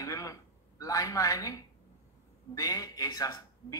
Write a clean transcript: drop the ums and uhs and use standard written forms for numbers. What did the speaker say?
Vemos las imágenes de esas.